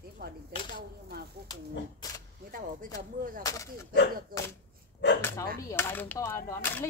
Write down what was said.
Thế mà định cấy rau nhưng mà cuối cùng người ta bảo bây giờ mưa giờ có khi cấy được rồi. Cháu đi ở ngoài đường to đón.